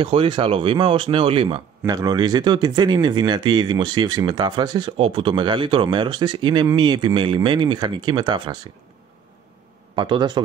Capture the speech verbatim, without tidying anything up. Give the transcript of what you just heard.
Χωρίς άλλο βήμα ως νέο λήμμα. Να γνωρίζετε ότι δεν είναι δυνατή η δημοσίευση μετάφρασης όπου το μεγαλύτερο μέρος της είναι μη επιμελημένη μηχανική μετάφραση. Πατώντας το